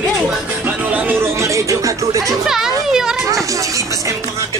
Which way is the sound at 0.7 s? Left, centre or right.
Centre.